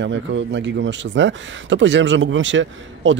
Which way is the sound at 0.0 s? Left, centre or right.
Right.